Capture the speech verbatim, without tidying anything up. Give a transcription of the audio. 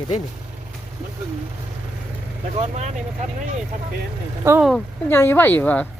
เด้นี่ มันถึงแต่ก่อนมานี่มันทำไงทำแขนนี่ โอ้มันใหญ่ไว้ว่ะ.